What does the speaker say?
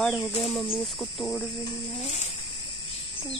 हो गया, मम्मी उसको तोड़ रही है।